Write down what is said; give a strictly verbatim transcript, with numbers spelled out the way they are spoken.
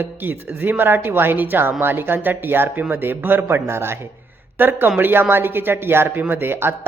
नक्कीच झी मराठी वाहिनीच्या मालिकांच्या टी आर पीमध्ये भर पडणार आहे. तर कमळी या मालिकेच्या टी आर पीमध्ये आत्ता.